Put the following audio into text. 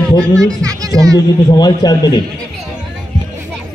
4 minute, সংযোজিত সময় 4 minute.